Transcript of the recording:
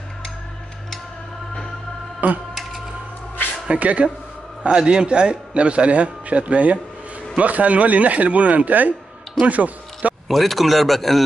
هكاكا عادية نتاعي لابس عليها مشات باهيه. وقتها نولي نحي البولونه نتاعي ونشوف. وريتكم.